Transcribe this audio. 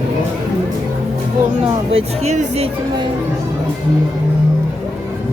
Повно батьків з дітьми.